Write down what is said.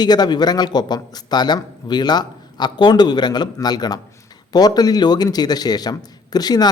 വ്യക്തിഗത വിവരങ്ങൾക്കൊപ്പം സ്ഥലം, വിള, അക്കൗണ്ട് വിവരങ്ങളും നൽകണം. പോർട്ടലിൽ ലോഗിൻ ചെയ്ത ശേഷം കൃഷി.